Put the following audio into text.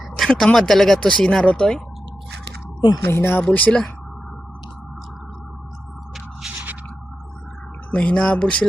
Tamad talaga to si Naruto eh. Oh, may hinabol sila. May hinabol sila.